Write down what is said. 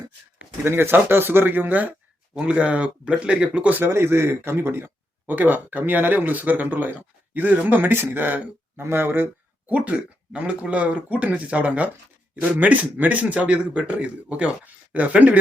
இதை நீங்கள் சாப்பிட்டா சுகர் இருக்கவங்க உங்களுக்கு பிளட்ல இருக்க குளுக்கோஸ் லெவலை இது கம்மி பண்ணிடும். ஓகேவா? கம்மியானாலே உங்களுக்கு சுகர் கண்ட்ரோல் ஆயிரும். இது ரொம்ப மெடிசன். இதை நம்ம ஒரு கூற்று, நம்மளுக்குள்ள ஒரு கூட்டு நினைச்சு சாப்பிடாங்க. இது ஒரு மெடிசன். மெடிசன் சாப்பிடுறதுக்கு பெட்டர் இது. ஓகேவா? இதை ஃப்ரெண்ட்.